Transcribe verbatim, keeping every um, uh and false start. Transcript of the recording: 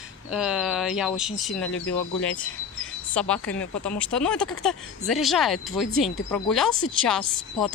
Э, я очень сильно любила гулять с собаками, потому что, ну, это как-то заряжает твой день. Ты прогулялся час по